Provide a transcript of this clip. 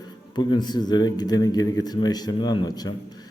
Bugün sizlere gideni geri getirme işlemini anlatacağım.